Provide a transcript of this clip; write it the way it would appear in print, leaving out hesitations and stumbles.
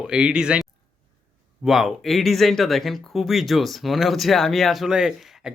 এই design, wow, এই ডিজাইনটা দেখেন খুবই জোস, মনে হচ্ছে আমি আসলে।